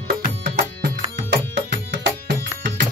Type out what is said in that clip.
(no speech)